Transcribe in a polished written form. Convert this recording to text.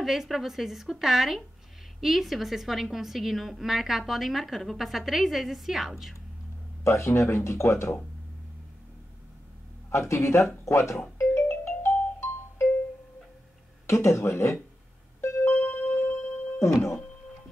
Vez para vocês escutarem. E se vocês forem conseguindo marcar, podem marcando. Vou passar três vezes esse áudio. Página 24. Actividad 4. ¿Qué te duele? 1.